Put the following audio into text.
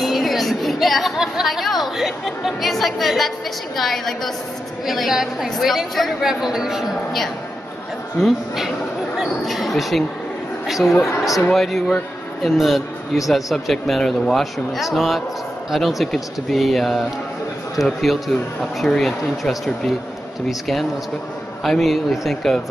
And Yeah, I know. It's like that fishing guy, like those really Exactly. Waiting for the revolution. Yeah. Hmm? Fishing. So why do you work in the, use that subject matter of the washroom? It's not, I don't think it's to be, to appeal to a prurient interest or to be scandalous, but I immediately think of